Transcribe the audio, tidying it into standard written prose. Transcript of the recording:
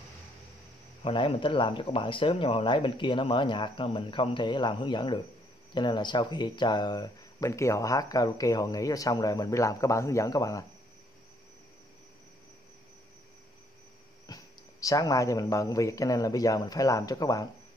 Hồi nãy mình tính làm cho các bạn sớm nhưng mà hồi nãy bên kia nó mở nhạc mình không thể làm hướng dẫn được. Cho nên là sau khi chờ bên kia họ hát karaoke họ nghỉ rồi xong rồi mình mới làm các bạn hướng dẫn các bạn ạ. Sáng mai thì mình bận việc cho nên là bây giờ mình phải làm cho các bạn.